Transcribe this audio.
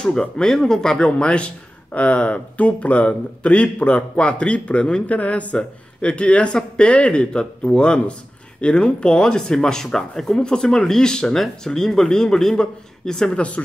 Machuca, mesmo com papel mais dupla, tripla, quadripla, não interessa. É que essa pele do ânus, ele não pode se machucar. É como se fosse uma lixa, né? Você limpa, limpa, limpa e sempre está.